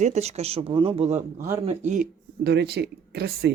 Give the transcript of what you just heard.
Щоб воно було гарно і, до речі, красиво.